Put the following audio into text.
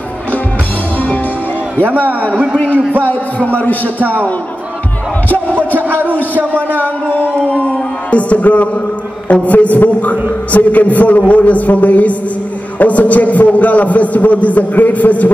Yeah man, we bring you vibes from Arusha town. Chombo cha Arusha mwanangu. Instagram, on Facebook, so you can follow Warriors from the East. Also check for Ongala Festival. This is a great festival.